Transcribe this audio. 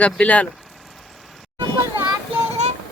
గబ్బిలాలు. రావట్లేదే.